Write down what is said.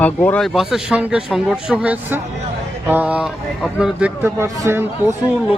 গড়াই বাসের সঙ্গে সংঘর্ষ হয়েছে। আপনারা দেখতে পাচ্ছেন প্রচুর লোক।